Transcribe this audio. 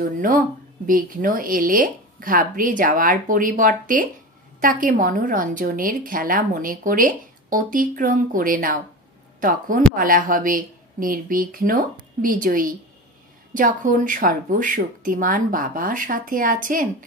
জন্য বিঘ্ন এলে ঘাবড়ে যাওয়ার পরিবর্তে তাকে মনোরঞ্জনের খেলা মনে করে অতিক্রম করে নাও, তখন বলা হবে নির্বিঘ্ন বিজয়ী। যখন সর্বশক্তিমান বাবা সাথে আছেন।